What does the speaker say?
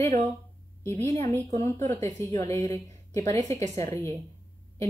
Y viene a mí con un trotecillo alegre que parece que se ríe. En